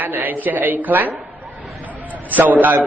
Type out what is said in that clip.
អ្នកឯងចេះអីខ្លះសូត្រឲ្យ។